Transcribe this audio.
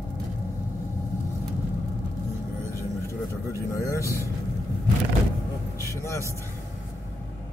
Dobra, jedziemy. Która to godzina jest? O, 13.